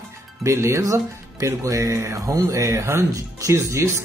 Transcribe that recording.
Beleza. Run this disk.